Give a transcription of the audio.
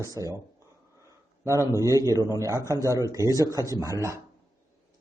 했어요. 나는 너희에게 이르노니 악한 자를 대적하지 말라.